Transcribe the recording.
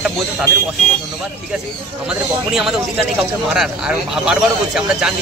বলছে তাদেরও অসংখ্য ধন্যবাদ, ঠিক আছে। আমাদের কখনই আমাদের অধিকার নেই কাউকে মারার। আর বারবারও বলছি, আমরা জানি।